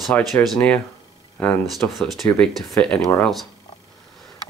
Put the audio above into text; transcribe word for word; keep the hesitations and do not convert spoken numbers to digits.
Sideshows in here, and the stuff that was too big to fit anywhere else.